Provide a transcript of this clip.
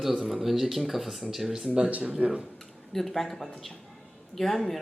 O zaman önce kim kafasını çevirsin, ben çeviriyorum. Dur, ben kapatacağım. Güvenmiyorum.